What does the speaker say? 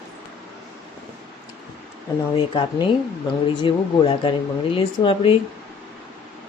અને હવે એક આપની બંગડી જેવું ગોળાકારની બંગડી લઈશું આપણે.